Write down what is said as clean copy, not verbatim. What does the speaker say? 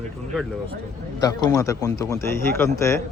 इथून काढलेला असतो. दाखव मग आता कोणतं कोणतं आहे. हे कोणतं आहे?